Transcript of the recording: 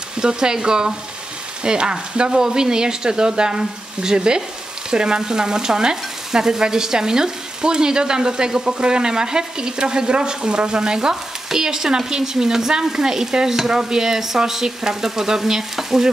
Do tego, do wołowiny jeszcze dodam grzyby, które mam tu namoczone na te 20 minut. Później dodam do tego pokrojone marchewki i trochę groszku mrożonego. I jeszcze na 5 minut zamknę i też zrobię sosik, prawdopodobnie.